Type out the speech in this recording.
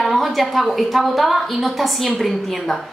A lo mejor ya está agotada y no está siempre en tienda.